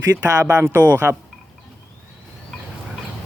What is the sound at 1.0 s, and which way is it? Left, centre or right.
Speech, right.